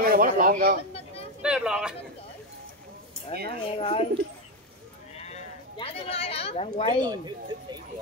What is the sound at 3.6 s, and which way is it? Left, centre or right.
Speech, left.